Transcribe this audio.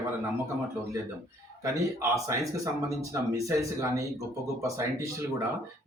వాళ్ళ నమ్మకం అట్లా వదిలేద్దాం. కానీ ఆ సైన్స్కి సంబంధించిన మిసైల్స్ కానీ గొప్ప గొప్ప సైంటిస్టులు కూడా.